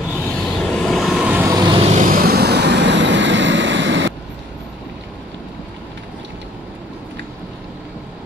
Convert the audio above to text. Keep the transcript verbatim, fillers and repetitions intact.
(no speech)